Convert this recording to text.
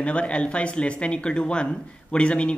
Whenever alpha is less than equal to 1, what is the meaning?